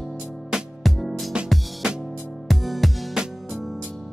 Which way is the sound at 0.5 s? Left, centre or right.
Centre.